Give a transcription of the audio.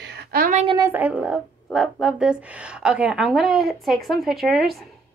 Oh my goodness, I love, love, love this. Okay, I'm gonna take some pictures.